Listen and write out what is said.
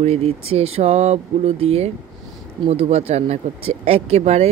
দিচ্ছে, সবগুলো দিয়ে মধুভাত রান্না করছে। একেবারে।